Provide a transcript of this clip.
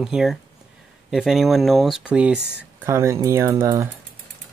Here. If anyone knows, please comment me on the